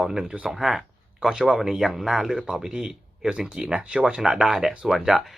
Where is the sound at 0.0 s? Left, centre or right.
Centre.